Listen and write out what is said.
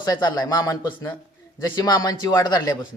व्यवसाय चाललाय मामांपासनं, जशी मामांची वाढ धरल्यापासून.